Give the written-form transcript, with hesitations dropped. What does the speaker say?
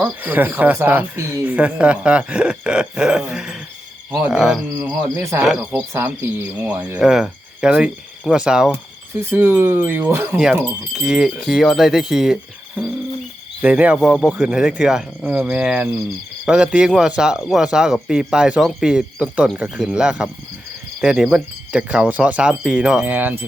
จนสิเข้า3 ปีงัว เออ ฮอดเดือนฮอดเมษาก็ครบ3 ปีงัว เออก็เลยงัวสาว ซื่อๆอยู่ เงียบขี่ออดได้แต่ขี่ ได้แนวบ่ขึ้นให้จักเทื่อ เออแม่น ปกติงัวสาวก็ปีปลาย2 ปีต้นๆก็ขึ้นแล้วครับ แต่นี่มันจะเข้า3 ปีเนาะ แม่นสิ